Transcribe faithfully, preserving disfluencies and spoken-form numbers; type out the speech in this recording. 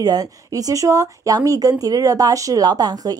人。与其说杨幂跟迪丽热巴是老板和。